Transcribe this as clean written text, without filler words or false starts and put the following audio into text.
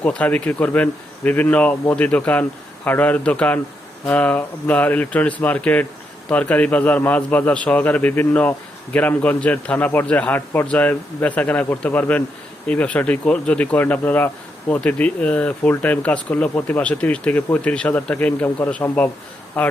কোথায় বিক্রি করবেন? বিভিন্ন মুদি দোকান, হার্ডওয়্যার দোকান, আপনার ইলেকট্রনিক্স মার্কেট, তরকারি বাজার, মাছ বাজার সহকারে বিভিন্ন গ্রামগঞ্জের থানা পর্যায়ে, হাট পর্যায়ে বেচাকেনা করতে পারবেন। এই ব্যবসাটি যদি করেন আপনারা প্রতিদিন ফুল টাইম কাজ করলে প্রতি মাসে 30 থেকে 35 হাজার টাকা ইনকাম করা সম্ভব। আর